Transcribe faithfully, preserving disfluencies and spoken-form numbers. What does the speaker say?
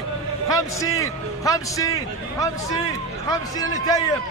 خمسين خمسين خمسين خمسين اللي تيم.